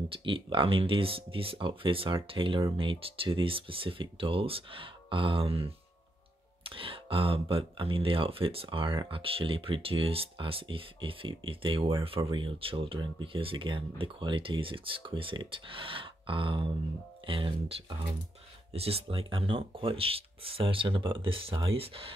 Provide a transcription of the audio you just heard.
I mean, these outfits are tailor-made to these specific dolls. But I mean, the outfits are actually produced as if they were for real children, because again, the quality is exquisite. And it's just like, I'm not quite certain about the size.